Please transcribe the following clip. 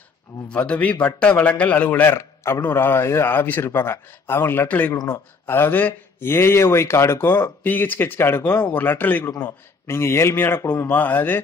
உதவி வட்ட வழங்கல் அலுவலர் அப்படின்னு ஒரு ஆஃபீஸர் இருப்பாங்க. அவங்க லெட்டர் எழுதி கொடுக்கணும். அதாவது ஏஏஒய் கார்டுக்கும் பிஹெச்ஹெச் கார்டுக்கும் ஒரு லெட்டர் எழுதி கொடுக்கணும். நீங்கள் ஏழ்மையான குடும்பமா, அதாவது.